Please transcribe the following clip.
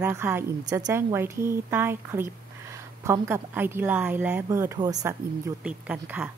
ราคาอิ่มจะแจ้งไว้ที่ใต้คลิป พร้อมกับ ID Line และเบอร์โทรศัพท์อิ่มอยู่ติดกันค่ะ